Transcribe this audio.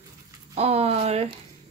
और।